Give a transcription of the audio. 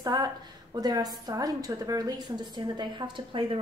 They are starting to, at the very least, understand that they have to play their